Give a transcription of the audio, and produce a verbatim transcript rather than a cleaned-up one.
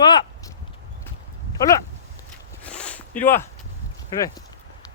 와! 얼른! 이리 와. 그래.